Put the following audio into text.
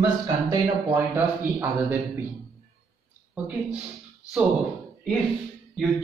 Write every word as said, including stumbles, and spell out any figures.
Must contain a point of E other than P. Okay, so if you